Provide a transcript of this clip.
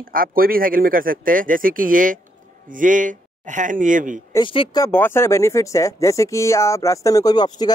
आप कोई भी साइकिल में कर सकते हैं, जैसे कि ये एंड ये भी। इस ट्रिक का बहुत सारे बेनिफिट्स है, जैसे कि आप रास्ते में कोई भी ऑब्स्टिकल।